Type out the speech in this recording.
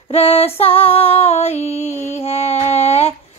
रसाई है।